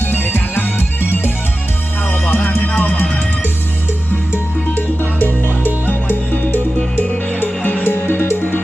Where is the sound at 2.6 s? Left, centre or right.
Left.